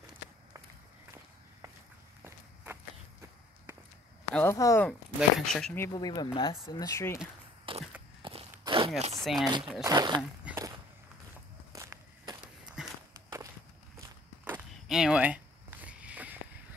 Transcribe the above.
I love how the construction people leave a mess in the street. I think that's sand or something. Anyway.